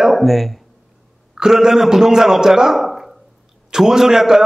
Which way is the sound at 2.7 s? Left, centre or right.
Centre.